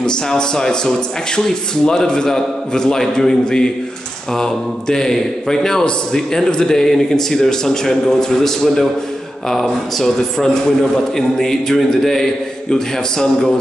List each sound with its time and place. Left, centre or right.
0.0 s speech: centre